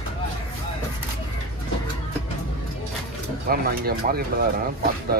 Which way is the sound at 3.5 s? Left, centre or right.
Right.